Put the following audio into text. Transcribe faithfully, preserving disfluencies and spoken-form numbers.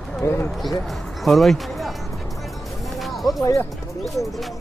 और भाई।